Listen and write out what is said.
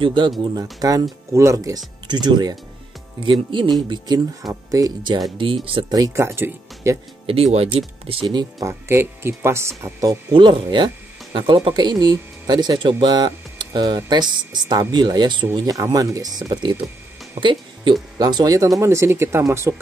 Juga gunakan cooler guys. Jujur ya, game ini bikin HP jadi setrika cuy ya. Jadi wajib di sini pakai kipas atau cooler ya. Nah, kalau pakai ini tadi saya coba tes stabil lah ya, suhunya aman guys, seperti itu. Oke, yuk langsung aja teman-teman, di sini kita masuk.